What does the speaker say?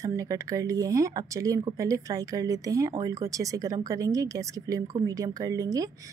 हमने कट कर लिए हैं। अब चलिए इनको पहले फ्राई कर लेते हैं। ऑयल को अच्छे से गर्म करेंगे, गैस की फ्लेम को मीडियम कर लेंगे।